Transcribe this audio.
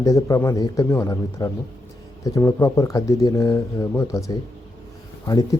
अंड्याचं प्रमाण हे कमी होणार मित्रांनो. त्याच्यामुळे प्रॉपर खाद्य देणं महत्त्वाचं आहे. आणि ती.